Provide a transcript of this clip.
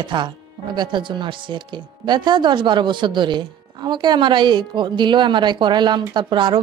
ব্যথার জন্য আসছি আর কি। ব্যথা 10-12 বছর ধরে। আমাকে এমআরআই দিল, এমআরআই করালাম, তারপর আরো।